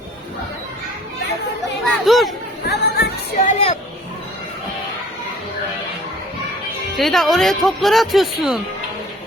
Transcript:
Dur. Ama bak şöyle. Ceyda, oraya topları atıyorsun.